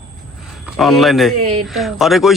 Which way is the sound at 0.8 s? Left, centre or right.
Centre.